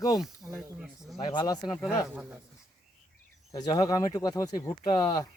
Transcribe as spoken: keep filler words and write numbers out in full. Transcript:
ভাই ভালো আছেন আপনারা? তো যাই হোক, আমি একটু কথা বলছি ভুট্টা।